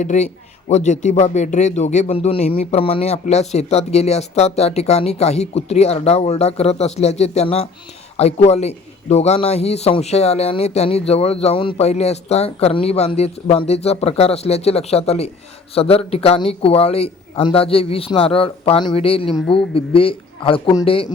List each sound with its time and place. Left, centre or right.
0.0 s a man's voice: left
19.3 s a man's voice: centre
19.7 s a man's voice: left